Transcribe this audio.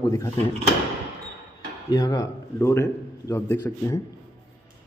आपको दिखाते हैं, यहाँ का डोर है जो आप देख सकते हैं।